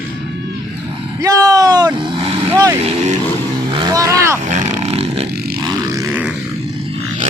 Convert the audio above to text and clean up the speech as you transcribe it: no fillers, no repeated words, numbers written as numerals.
Yon! Hoy! Suara!